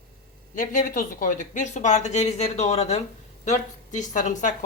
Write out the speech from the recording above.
Leblebi tozu koyduk. 1 su bardağı cevizleri doğradım. 4 diş sarımsak.